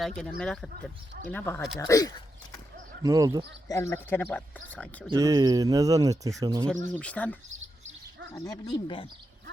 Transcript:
Gene merak ettim. Yine bakacağım. Ne oldu? Elime tikeni battı sanki. Ne zannettin sen onu? Tikenliymiş lan. Ha, ne bileyim ben.